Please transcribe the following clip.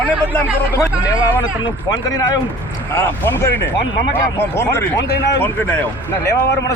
મને બદનામ કરો તમે. હું લેવા આવવાનો, તમને ફોન કરીને આવ્યો હું. હા, ફોન કરીને. ફોન મામા ક્યાં? હા, ફોન કરીને. ફોન કરીને આવ્યો. ફોન કરીને આવ્યો. ના, લેવા વાળો.